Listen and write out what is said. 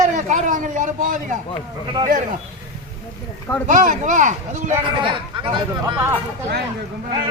இருங்க, கார்டு வாங்க, யாரும் போகாதீங்க. அப்படியே இருங்க. வா, இங்க வா. அதுக்குள்ள.